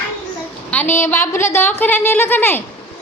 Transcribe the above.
आणि बाबूला दवाखान्यात नेलं का नाही?